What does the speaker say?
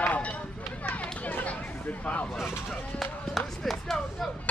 Good foul, buddy. Let's go, let's go.